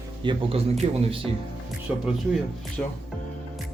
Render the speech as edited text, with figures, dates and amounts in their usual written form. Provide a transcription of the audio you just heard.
Є показники, вони всі, все працює, все.